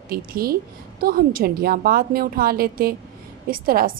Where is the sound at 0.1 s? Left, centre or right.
Right.